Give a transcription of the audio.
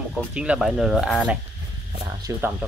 Một con 907 NRA này là siêu tầm cho.